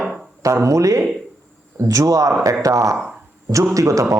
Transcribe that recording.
তার মূলে জুয়ার একটা যৌক্তিকতা পাওয়া।